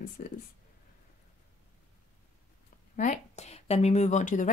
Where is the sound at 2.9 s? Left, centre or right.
Left.